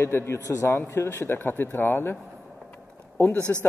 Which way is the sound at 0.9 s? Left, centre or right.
Left.